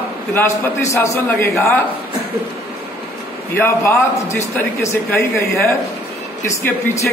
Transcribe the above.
राष्ट्रपति शासन लगेगा, यह बात जिस तरीके से कही गई है, इसके पीछे।